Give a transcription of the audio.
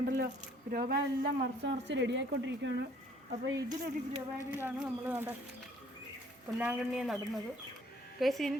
ഉണ്ടല്ലോ, grow bag എല്ലാം നിറച്ച് നിറച്ച് റെഡിയായിക്കൊണ്ടിരിക്കുകയാണ്. അപ്പോൾ ഇതിലൊരു ഗ്രോ ബാഗിലാണ് നമ്മൾ കണ്ട പൊന്നാങ്കണ്ണിയെ നടുന്നത്. കേസ്. ഇതിന്റെ.